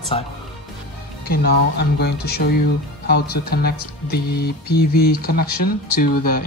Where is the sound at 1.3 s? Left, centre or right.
Left.